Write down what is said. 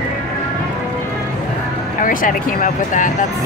I wish I'd have came up with that. That's